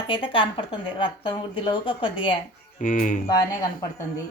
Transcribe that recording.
నాకైతే కనపడుతుంది రక్తం వృద్ధిలో కొద్దిగా బాగానే కనపడుతుంది.